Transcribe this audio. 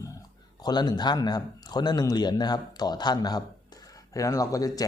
คนละหนึ่งท่านนะครับ คนละหนึ่งเหรียญนะครับ ต่อท่านนะครับ เพราะฉะนั้นเราก็จะแจ